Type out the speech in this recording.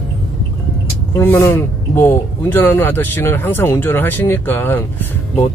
그러면은 뭐 운전하는 아저씨는 항상 운전을 하시니까 뭐.